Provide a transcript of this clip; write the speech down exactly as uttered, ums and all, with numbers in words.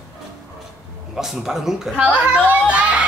Nossa, não para nunca. Ralador!